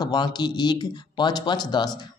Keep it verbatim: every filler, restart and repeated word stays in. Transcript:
बाकी एक, पाँच पाँच दस।